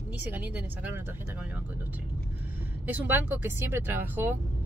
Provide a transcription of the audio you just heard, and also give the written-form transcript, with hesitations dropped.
Ni se calienten en sacar una tarjeta con el Banco Industrial. Es un banco que siempre trabajó.